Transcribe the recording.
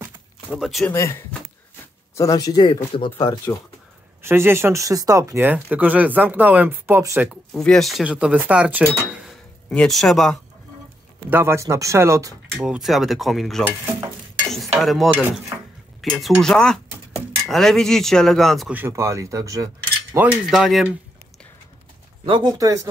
Zobaczymy, co nam się dzieje po tym otwarciu. 63 stopnie, tylko że zamknąłem w poprzek. Uwierzcie, że to wystarczy. Nie trzeba dawać na przelot, bo co ja będę komin grzał. Stary model piecuża, ale widzicie, elegancko się pali. Także moim zdaniem, no głóg to jest.